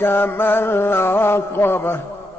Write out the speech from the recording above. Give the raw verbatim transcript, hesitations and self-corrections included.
مَا الْعَقَبَةُ.